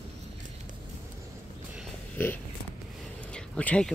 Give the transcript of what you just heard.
I'll take a